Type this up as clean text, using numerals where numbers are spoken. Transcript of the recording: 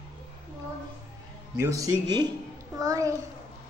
Meu seguidor.